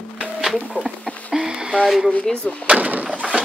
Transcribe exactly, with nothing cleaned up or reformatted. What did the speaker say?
Ariko barira umbwize ukuri.